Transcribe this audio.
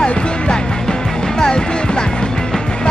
出来，摆出来。